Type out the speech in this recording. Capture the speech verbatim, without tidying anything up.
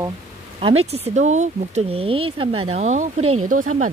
아메치스도 묵둥이 삼만 원, 후레뉴도 삼만 원.